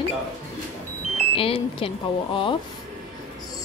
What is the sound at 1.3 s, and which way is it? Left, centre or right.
A woman's voice, left.